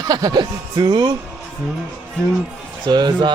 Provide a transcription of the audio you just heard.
Zu. Zu.